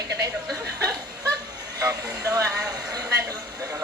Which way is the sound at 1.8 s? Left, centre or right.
Right.